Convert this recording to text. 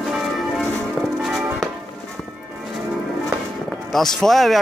Das Feuerwerk.